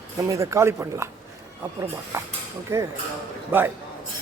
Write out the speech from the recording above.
நம்ம இதை காலி பண்ணலாம், அப்புறம் பார்க்கலாம். ஓகே, பாய்.